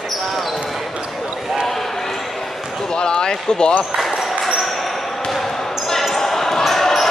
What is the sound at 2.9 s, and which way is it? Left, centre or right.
Speech, left.